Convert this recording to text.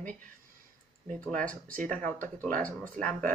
Niin tulee, siitä kauttakin tulee semmoista lämpöä.